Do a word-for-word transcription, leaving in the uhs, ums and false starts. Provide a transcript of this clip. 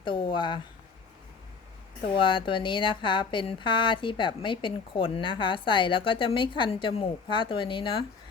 ตัว ตัวตัวนี้นะคะเป็นผ้าที่แบบไม่เป็นขนนะคะ ใส่แล้วก็จะไม่คันจมูกผ้าตัวนี้เนาะ